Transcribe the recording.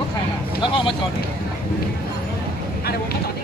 แล้วก็มาจอดที่ เดี๋ยวผมมาจอดที่